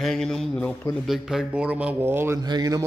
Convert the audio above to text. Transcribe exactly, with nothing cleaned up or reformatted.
Hanging them, you know, putting a big pegboard on my wall and hanging them.